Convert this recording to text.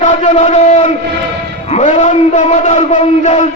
কাজে লাগান। মেলান্দহ মাদারগঞ্জ।